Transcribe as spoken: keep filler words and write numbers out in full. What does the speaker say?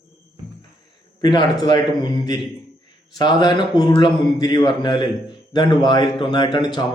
പിന്നെ അടുത്തതായിട്ട് മുന്തിരി. സാധാരണ കുരുള്ള മുന്തിരി പറഞ്ഞാൽ ഇതാണ്ട് വായിലിട്ട് ഒന്നായിട്ടാണ് ചമ.